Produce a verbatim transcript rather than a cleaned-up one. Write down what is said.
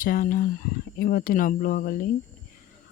Channel. ಇವತ್ತಿನ ಬ್ಲಾಗಲ್ಲಿ.